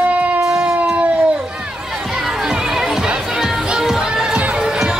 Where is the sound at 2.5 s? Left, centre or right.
Centre.